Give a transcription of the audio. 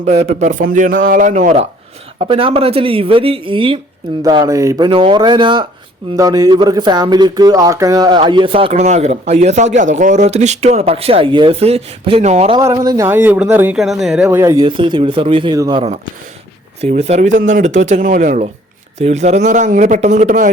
Perform ചെയ്യുന്ന ആളാണ് നോറ. അപ്പോൾ ഞാൻ പറഞ്ഞ വെച്ചാൽ ഇവർ ഈ എന്താണ് ഇപ്പം നോറേന എന്താണ് ഇവർക്ക് ഫാമിലിക്ക് ആക്കാൻ IAS ആക്കണമെന്ന് ആഗ്രഹം. IAS ആക്കി അതൊക്കെ ഓരോരുത്തരും ഇഷ്ടമാണ്. പക്ഷേ IAS, പക്ഷേ നോറ പറയുന്നത് ഞാൻ ഇവിടുന്ന് ഇറങ്ങിക്കഴിഞ്ഞാൽ നേരെ പോയി IAS civil service ചെയ്തെന്ന് പറയണം. സിവിൽ സർവീസ് എന്താണ് എടുത്തു വെച്ചേക്കണ പോലെയാണല്ലോ. സിവിൽ സർവീസ് എന്ന് പറഞ്ഞാൽ അങ്ങനെ പെട്ടെന്ന് കിട്ടണ.